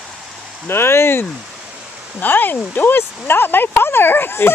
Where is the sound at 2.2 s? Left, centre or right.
Left.